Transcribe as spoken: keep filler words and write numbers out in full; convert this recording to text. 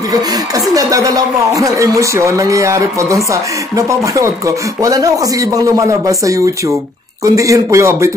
Kasi nadadala po ako ng emosyon nangyayari po doon sa napapanood ko. Wala na ako kasi ibang lumalabas sa YouTube kundi yun po yung.